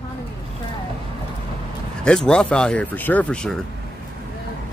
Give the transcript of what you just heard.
It's rough out here for sure, for sure.